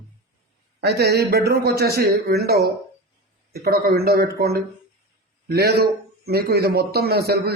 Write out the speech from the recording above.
అయితే ఈ బెడ్రూమ్కి వచ్చేసి విండో, ఇక్కడ ఒక విండో పెట్టుకోండి. లేదు మీకు ఇది మొత్తం మేము సెల్ఫ్.